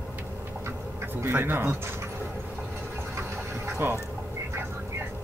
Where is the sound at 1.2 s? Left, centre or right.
Right.